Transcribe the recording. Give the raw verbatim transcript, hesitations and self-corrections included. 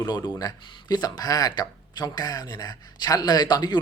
โรดูนะ ที่สัมภาษณ์กับช่องเก้าเนี่ยนะ ชัดเลยตอนที่ยู